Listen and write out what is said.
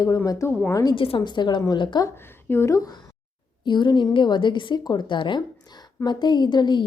ಮತ್ತು ವಾಣಿಜ್ಯ ಸಂಸ್ಥೆಗಳ ಮೂಲಕ ಇವರು ನಿಮಗೆ ಒದಗಿಸಿ ಕೊಡ್ತಾರೆ. ಮತ್ತು ಇದರಲ್ಲಿ.